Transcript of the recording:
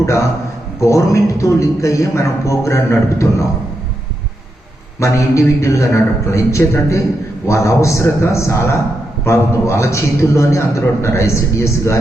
కూడా గవర్నమెంట్తో లింక్ అయ్యే మనం ప్రోగ్రాం నడుపుతున్నాం, మన ఇండివిజువల్గా నడుపుతున్నాం. ఎంచేతంటే వాళ్ళ అవసరత చాలా బాగుంది, వాళ్ళ చేతుల్లోనే అందరూ ఉంటున్నారు. ఐసిడిఎస్ కానీ.